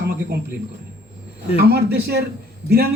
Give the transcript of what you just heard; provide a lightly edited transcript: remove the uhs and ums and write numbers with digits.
আমাকে কমপ্লেন করে। আমার দেশের বিরিয়ানি।